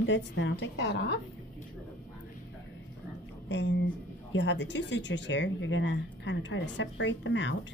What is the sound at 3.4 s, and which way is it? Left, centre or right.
Speech, left.